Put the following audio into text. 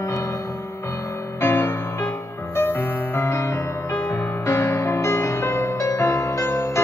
(no speech)